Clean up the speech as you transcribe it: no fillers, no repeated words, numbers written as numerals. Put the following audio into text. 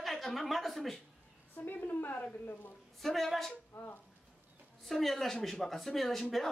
ማነው ስምሽ? ስሜ ምንም አያደርግልህም። ስም የለሽም? አዎ። ስም የለሽም። እሺ በቃ ስም የለሽም። በያ።